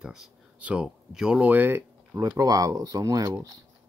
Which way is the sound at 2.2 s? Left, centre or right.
Right.